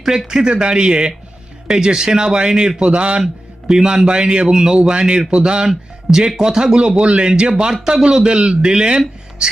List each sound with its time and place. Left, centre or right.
0.3 s speech: right